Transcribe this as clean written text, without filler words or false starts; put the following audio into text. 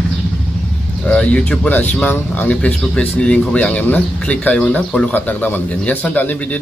YouTube-o na·simang angni Facebook page-ni link-koba re·angemna click ka·emingna follow ka·atna gita man·gen. Iasan da·alni video.